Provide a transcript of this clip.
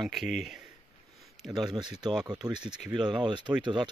Dali sme si to ako turistický výlet, naozaj stojí to za to.